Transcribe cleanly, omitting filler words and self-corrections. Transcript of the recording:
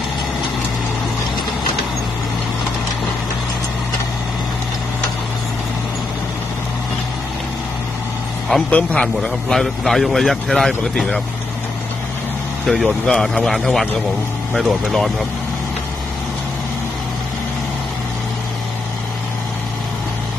ปั๊มเปิมผ่านหมดนะครับรายยงระยะใช้ได้ปกตินะครับ เครื่องยนต์ก็ทำงานทั้งวันครับผมไม่โดดไม่ร้อนครับ